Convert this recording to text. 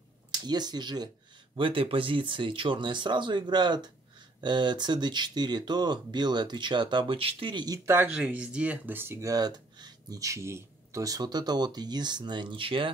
Если же в этой позиции черные сразу играют cd4, то белые отвечают аб4 и также везде достигают ничьей. То есть вот это вот единственная ничья.